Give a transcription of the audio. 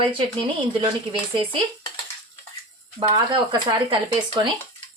కొబ్బరి చట్నీని ఇందులోనికి వేసేసి బాగా ఒకసారి కలిపేసుకొని.